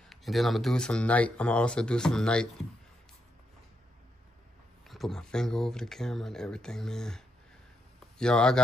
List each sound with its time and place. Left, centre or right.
0.1 s speech: centre
4.8 s speech: centre